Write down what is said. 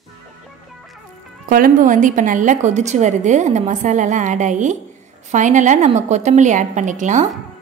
குழம்பு வந்து இப்போ நல்லா கொதிச்சு வருது. அந்த மசாலாலாம் ஆட் ஆகி ஃபைனலாக நம்ம கொத்தமல்லி ஆட் பண்ணிக்கலாம்.